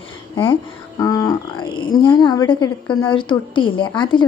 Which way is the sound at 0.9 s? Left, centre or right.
Centre.